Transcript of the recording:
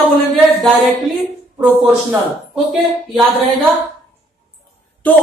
बोलेंगे? Directly proportional. Okay, याद रहेगा। तो।